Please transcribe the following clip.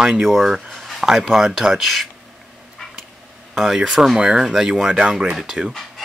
Find your iPod Touch, your firmware that you want to downgrade it to.